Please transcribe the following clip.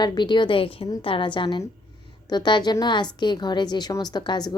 আর video দেখেন তারা জানেন। তো তার জন্য আজকে ঘরে যে সমস্ত কাজগুলো